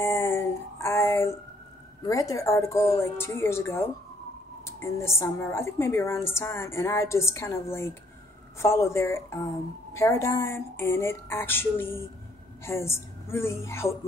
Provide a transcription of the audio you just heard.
And I read their article like 2 years ago in the summer, I think maybe around this time, and I just kind of like followed their paradigm, and it actually has really helped.